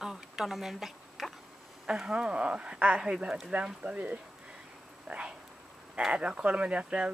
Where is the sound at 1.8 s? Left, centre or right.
Centre.